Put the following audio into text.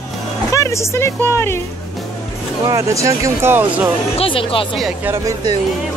Guarda, ci sono i cuori. Guarda, c'è anche un coso. Cos'è un coso? Qui è chiaramente un.